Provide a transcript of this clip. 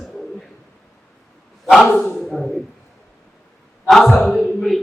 ராணுவத்திற்காக NASA வந்து விண்வெளி.